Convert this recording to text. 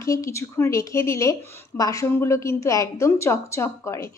কিছুক্ষণ রেখে দিলে বাসনগুলো কিন্তু একদম চকচক করে।